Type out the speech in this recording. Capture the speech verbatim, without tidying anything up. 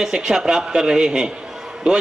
शिक्षा प्राप्त कर रहे हैं। दो।